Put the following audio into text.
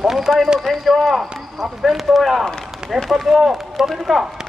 今回の選挙は核戦争や原発を認めるか。